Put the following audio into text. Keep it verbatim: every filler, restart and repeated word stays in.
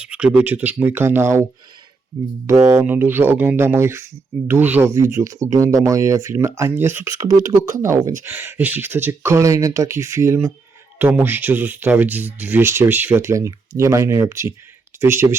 Subskrybujcie też mój kanał, bo no dużo ogląda moich, dużo widzów ogląda moje filmy, a nie subskrybuje tego kanału, więc jeśli chcecie kolejny taki film, to musicie zostawić z dwieście wyświetleń. Nie ma innej opcji. dwieście.